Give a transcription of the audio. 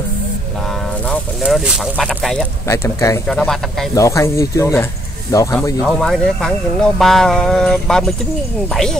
Là nó đi khoảng 300 cây á. 300 cây. Mình cho nó 300 cây. Độ khoảng nhiêu chú nhỉ? Độ khoảng bao nhiêu? Độ mà khoảng nó 39 7.